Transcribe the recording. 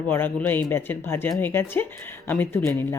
বড়াগুলো এই ব্যাচের ভাজা হয়ে গেছে, আমি তুলে নিলাম।